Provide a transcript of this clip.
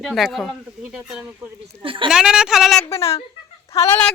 দেখো। না না না, থালা লাগবে না, থালা লাগবে।